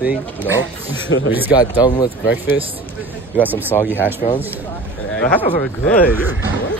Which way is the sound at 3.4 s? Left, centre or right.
Centre.